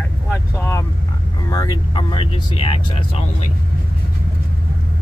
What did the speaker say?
Let's emergency access only.